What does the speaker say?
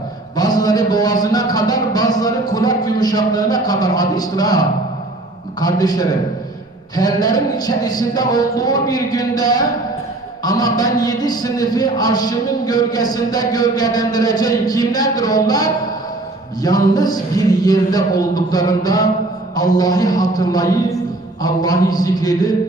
Bazıları boğazına kadar, bazıları kulak yumuşaklığına kadar hadistir ha. Kardeşlerim, terlerin içerisinde olduğu bir günde ama ben yedi sınıfı arşımın gölgesinde gölgelendireceğim. Kimlerdir onlar? Yalnız bir yerde olduklarında Allah'ı hatırlayıp, Allah'ı zikredip.